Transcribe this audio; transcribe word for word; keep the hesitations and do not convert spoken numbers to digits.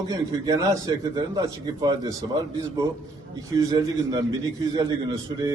Bugünkü genel sekreterin de açık ifadesi var. Biz bu iki yüz elli günden bin iki yüz elli güne süreyi